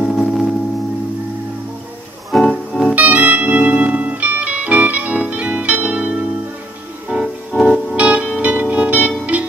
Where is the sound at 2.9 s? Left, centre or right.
Right.